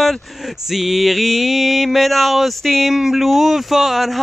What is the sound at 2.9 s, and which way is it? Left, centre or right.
Speech, centre.